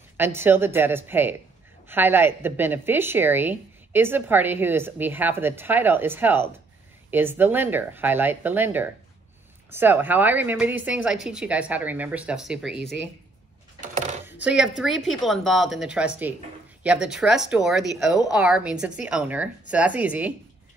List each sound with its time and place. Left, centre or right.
0.2 s a woman's voice: centre
13.7 s a sound: right
14.4 s speech: centre